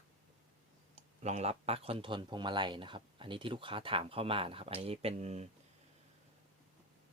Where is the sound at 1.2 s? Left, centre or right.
Right.